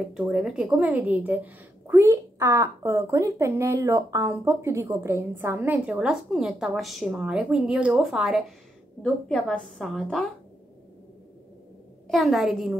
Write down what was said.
Correttore, perché come vedete qui con il pennello ha un po' più di coprenza, mentre con la spugnetta va a scemare, quindi io devo fare doppia passata e andare di nuovo.